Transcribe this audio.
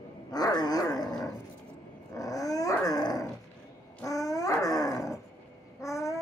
(no speech)